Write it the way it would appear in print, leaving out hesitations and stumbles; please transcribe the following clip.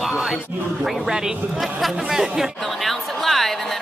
Are you ready? I'm ready. They'll announce it live and then.